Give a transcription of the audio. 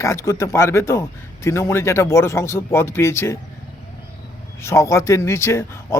কাজ করতে পারবে তো? তৃণমূলে যে একটা বড় সংসদ পদ পেয়েছে শওকতের নিচে।